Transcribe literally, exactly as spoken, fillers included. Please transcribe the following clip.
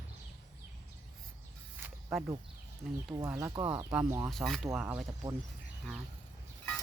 ปลาดุกหนึ่งตัวแล้วก็ปลาหมอสองตัวเอาไว้ตะปนหา